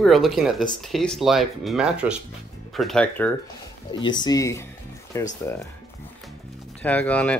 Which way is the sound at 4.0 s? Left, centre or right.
Centre.